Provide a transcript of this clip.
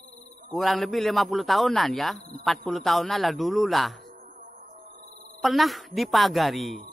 Kurang lebih 50 tahunan ya, 40 tahunan lah dulu lah. Pernah dipagari.